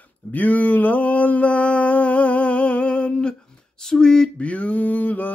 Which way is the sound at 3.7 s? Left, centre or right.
Centre.